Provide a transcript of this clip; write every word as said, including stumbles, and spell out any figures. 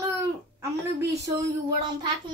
I'm gonna be showing you what I'm packing.